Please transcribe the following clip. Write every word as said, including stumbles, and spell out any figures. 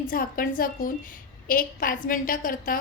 झाकण झाकून एक पाच मिनटाकरता.